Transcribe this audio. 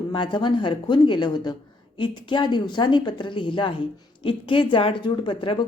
माझं मन हरखून गेलं होतं. इतक्या दिवसांनी पत्र लिहिलं आहे. इतके जाडजूड पत्र.